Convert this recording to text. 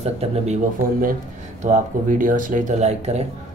सकते हैं अपने वीवो फ़ोन में। तो आपको वीडियो अच्छी लगी तो लाइक करें।